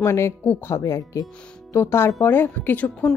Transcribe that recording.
মানে কুক হবে আর কি। তো তারপরে কিছুক্ষণ।